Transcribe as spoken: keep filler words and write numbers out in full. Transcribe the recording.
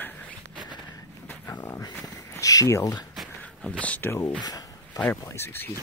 uh, shield of the stove, fireplace, excuse me.